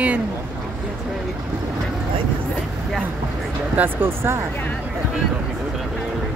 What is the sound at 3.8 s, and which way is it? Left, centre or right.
Speech, right.